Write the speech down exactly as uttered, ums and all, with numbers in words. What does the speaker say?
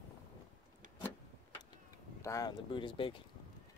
Damn, the boot is big.